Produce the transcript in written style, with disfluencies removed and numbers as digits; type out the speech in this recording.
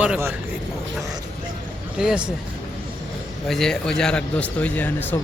ঠিক আছে, ওই যে আর এক দোস্ত, ওই যে এখানে ছবি।